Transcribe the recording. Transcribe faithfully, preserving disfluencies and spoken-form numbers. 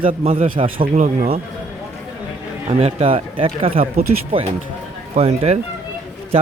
মাদ্রাসা সংলগ্ন আমি একটা এক কাঠা পঁচিশ পয়েন্ট পয়েন্টের।